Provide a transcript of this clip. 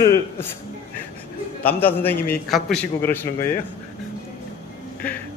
남자 선생님이 가꾸시고 그러시는 거예요?